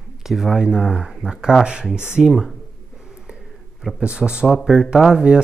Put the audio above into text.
Que vai na caixa em cima, para a pessoa só apertar, ver a